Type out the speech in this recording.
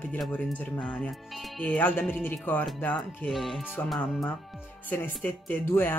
Di lavoro in Germania. E Alda Merini ricorda che sua mamma se ne stette 2